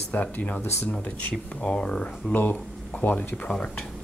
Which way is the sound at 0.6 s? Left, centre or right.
Left.